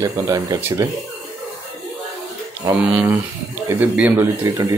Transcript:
இப்போ டைம் கிடச்சிது. இது BMW 320.